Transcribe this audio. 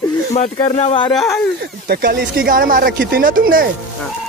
मत करना वायरल। तो कल इसकी गांड मार रखी थी ना तुमने।